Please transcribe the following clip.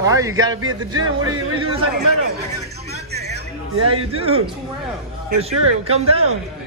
All right, you got to be at the gym. What are you doing in Sacramento? I got to come out there, Elie. Yeah, you do. 2 rounds. For sure. It'll come down.